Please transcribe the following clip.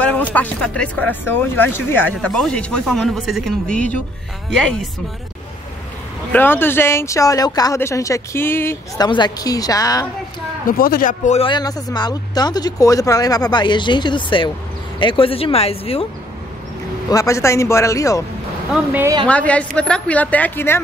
Agora vamos partir para Três Corações, de lá a gente viaja, tá bom, gente? Vou informando vocês aqui no vídeo. E é isso. Pronto, gente, olha, o carro deixou a gente aqui. Estamos aqui já no ponto de apoio. Olha as nossas malas, o tanto de coisa para levar pra Bahia. Gente do céu, é coisa demais, viu? O rapaz já tá indo embora ali, ó. Amei. Uma viagem super tranquila até aqui, né,